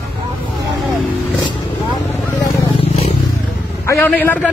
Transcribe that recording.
Ayaw na ilarga.